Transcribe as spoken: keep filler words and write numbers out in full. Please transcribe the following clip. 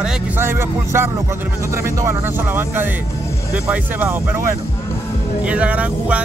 Paredes quizás debió expulsarlo cuando le metió tremendo balonazo a la banca de, de Países Bajos. Pero bueno, y en la gran jugada.